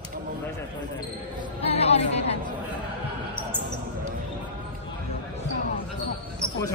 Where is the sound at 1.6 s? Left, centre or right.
Centre.